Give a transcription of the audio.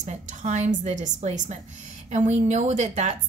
Times the displacement. And we know that that's